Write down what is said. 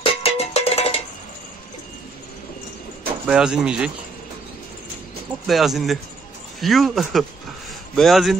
Beyaz inmeyecek. Hop, beyaz indi. Yuh. Beyaz indi.